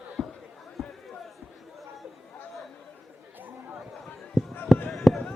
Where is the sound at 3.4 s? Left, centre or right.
Right.